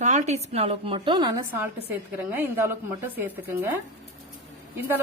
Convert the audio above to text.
1/4 teaspoon அளவுக்கு மட்டும் நான் சால்ட்டு சேர்த்துக்கிறேங்க. இந்த அளவுக்கு மட்டும் சேர்த்துக்குங்க. இந்த